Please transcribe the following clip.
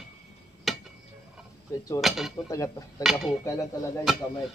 Sa itsura ko ito, taga-hukay lang talaga yung kamay.